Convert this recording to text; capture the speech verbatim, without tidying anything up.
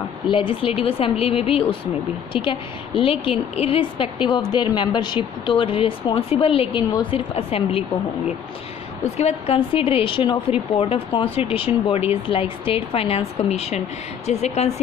Legislative assembly में भी, उसमें भी, ठीक है। लेकिन irrespective of their membership, तो रिस्पॉन्सिबल लेकिन वो सिर्फ असेंबली को होंगे। उसके बाद consideration of report of constitution bodies like State Finance Commission, जैसे।